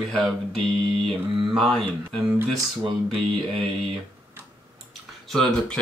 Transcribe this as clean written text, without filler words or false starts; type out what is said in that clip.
We have the mine, and this will be a so that the